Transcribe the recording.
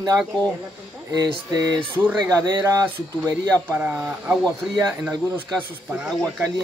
Tinaco, su regadera, su tubería para agua fría, en algunos casos para agua caliente.